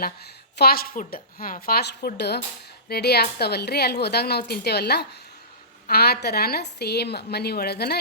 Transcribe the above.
Fast food, ಹಾಂ, fast food ready ಆಗ್ತಾವಲ್ರಿ, ಅಲ್ಲಿ ಹೋದಾಗ ನಾವು ತಿಂತೇವಲ್ಲ, ಆ ಥರನ ಸೇಮ್ ಮನೆ ಒಳಗನ.